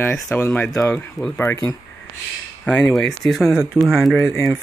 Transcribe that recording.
Guys, that was my dog was barking. Anyways, this one is a 200.